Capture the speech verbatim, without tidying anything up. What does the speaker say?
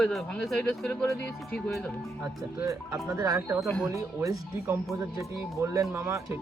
হয়ে যাবে, fungicide spray করে দিয়েছি, ঠিক হয়ে যাবে। আচ্ছা, তো আপনাদের আরেকটা কথা বলি, ওয়েস্ট ডিকম্পোজার যেটি বললেন মামা।